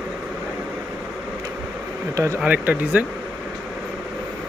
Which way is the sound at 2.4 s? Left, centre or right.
Right.